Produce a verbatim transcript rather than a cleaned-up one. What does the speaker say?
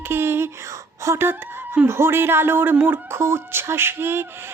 হঠাৎ ভোরের আলোর মূর্খ উচ্ছ্বাসে।